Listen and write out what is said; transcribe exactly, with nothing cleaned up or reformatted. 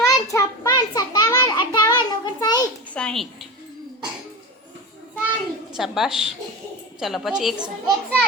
છપ્પન, સત્તાવન, અઠાવન, ઓગણસાઠ. સાહીઠ. સાઠ. શાબાશ. ચલો, પછી એકસો. એકસઠ.